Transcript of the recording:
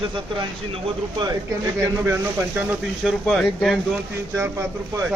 70, 80, 90 रुपये, 91, 92, 95, 300 रुपये, 1, 2, 3, 4, 5 रुपये.